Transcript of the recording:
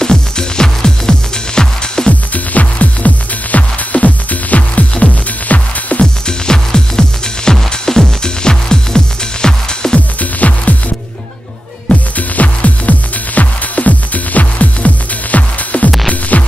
(no speech)